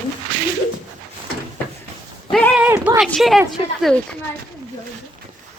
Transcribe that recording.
Ve bahçeye çıktık.